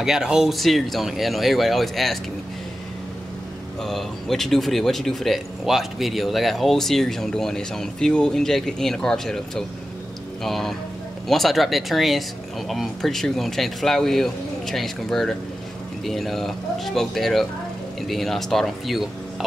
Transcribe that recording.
I got a whole series on it. I know everybody always asking me, what you do for this, what you do for that. Watch the videos. I got a whole series on doing this, on the fuel injected and the carb setup. So once I drop that trans, I'm pretty sure we're gonna change the flywheel, change the converter, and then just bolt that up, and then I'll start on fuel. I